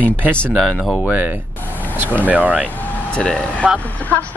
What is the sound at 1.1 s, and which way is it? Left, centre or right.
Speech, right.